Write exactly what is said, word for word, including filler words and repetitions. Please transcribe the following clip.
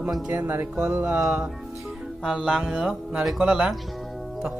Mangke narikol lang yo, narikol lang. To.